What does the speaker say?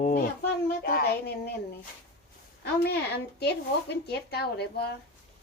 แม่ฟันมาตัวใดเน้นๆนี่ เอาแม่อัน76เป็น79เลยบ่